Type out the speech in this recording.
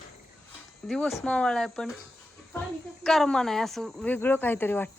दिवस मावळाय पण कर्मा नाही, असं वेगळं काहीतरी वाटतं.